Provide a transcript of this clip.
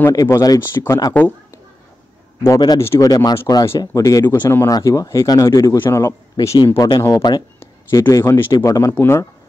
এই বজালী ডিষ্ট্ৰিক্টখন আকৌ বৰপেটা ডিষ্ট্ৰিক্টত এতিয়া মাৰ্জ কৰা হৈছে। গতিকে এইটো কুৱেশ্যনো মনত ৰাখিব। সেইকাৰণে হয়তো এইটো কুৱেশ্যন অলপ বেছি ইম্পৰ্টেণ্ট হ'ব পাৰে, যিহেতু এইখন ডিষ্ট্ৰিক্ট বৰ্তমান পুনৰ।